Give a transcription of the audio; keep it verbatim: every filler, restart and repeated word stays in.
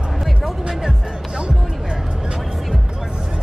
Wait, roll the windows up. Don't go anywhere. I want to see what the car looks like.